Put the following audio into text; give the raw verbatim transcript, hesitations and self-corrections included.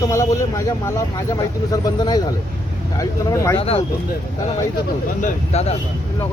मला बोलले, माझ्या मला माझ्या माहितीनुसार बंद नाही झालं. आयुक्तांना पण माहीत नव्हतं, त्यांना माहीतच नव्हतं. दादा.